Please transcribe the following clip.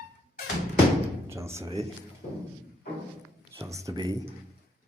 Cansu Bey. Cansu Bey.